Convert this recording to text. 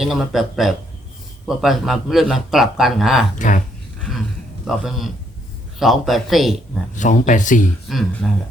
นี่มันแปลกๆว่าไปมาเรื่อยมันกลับกันนะ ครับ ก็เป็น284นะ 284 นั่นแหละ